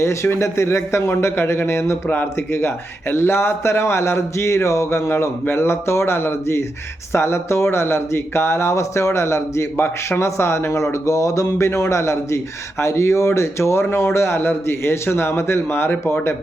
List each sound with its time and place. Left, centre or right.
0.0 s speech: left